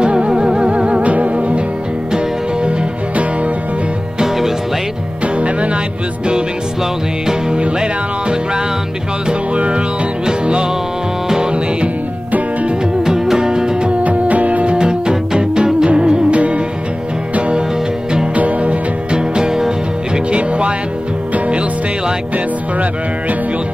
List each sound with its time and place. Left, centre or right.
0.0 s music: right
1.0 s music: right
5.2 s music: right
7.5 s music: right
10.4 s music: right
13.0 s music: right
14.0 s music: right
14.6 s music: right
16.3 s music: right
18.3 s music: right
19.1 s music: right
20.2 s music: right